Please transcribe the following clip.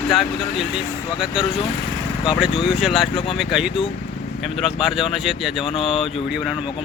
ચાહક મિત્રોનું દિલથી સ્વાગત કરું છું. તો આપણે જોયું છે, લાસ્ટ બ્લોગમાં મેં કહ્યું હતું કે અમે થોડાક બહાર જવાના છે, ત્યાં જવાનો જો વિડીયો બનાવવાનો મોકો.